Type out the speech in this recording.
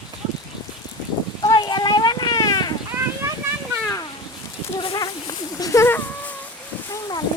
โอ้ยอะไรวะน่ะอะไรวะนั่นน่ะ อยู่นั่น ไม่เหมือน